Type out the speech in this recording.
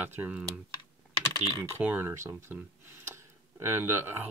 Bathroom eating corn or something. And